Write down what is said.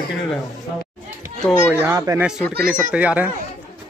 तो यहाँ पे नेक्स्ट शूट के लिए सब तैयार हैं।